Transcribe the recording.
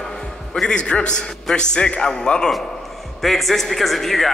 Look at these grips. They're sick. I love them. They exist because of you guys.